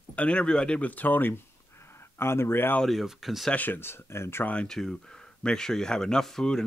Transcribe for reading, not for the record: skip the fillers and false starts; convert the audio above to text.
An interview I did with Tony on the reality of concessions and trying to make sure you have enough food.